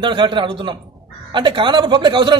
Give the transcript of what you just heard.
Correct అని అడుగుతున్నాం. అంటే ఖానాపూర్ పబ్లిక్ అవసరం.